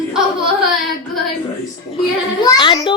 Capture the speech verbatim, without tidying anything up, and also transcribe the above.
Oh my God. Ado.